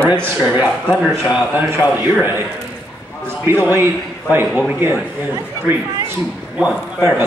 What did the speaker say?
Red square, we got Thunderchild. Thunderchild, are you ready? This beetleweight fight will begin in 3, 2, 1. Fire.